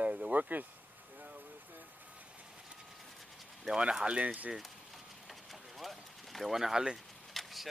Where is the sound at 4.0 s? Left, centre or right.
Right.